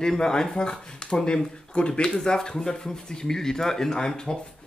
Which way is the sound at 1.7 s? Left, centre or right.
Left.